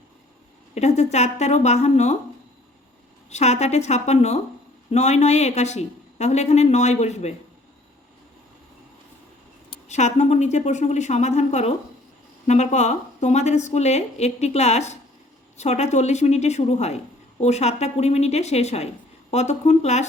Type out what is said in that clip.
এটা হচ্ছে 4 13 52, 7 8 56, 9 9 81, তাহলে এখানে 9 বসবে। 7 নম্বর নিচের প্রশ্নগুলি সমাধান করো। নাম্বার ক, তোমাদের স্কুলে একটি ক্লাস 6টা 40 মিনিটে শুরু হয় ও 7টা 20 মিনিটে শেষ হয়। কতক্ষণ ক্লাস?